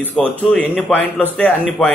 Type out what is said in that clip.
తీసుకోవచ్చు. ఎన్ని పాయింట్లు వస్తే అన్ని పాయింట్లు.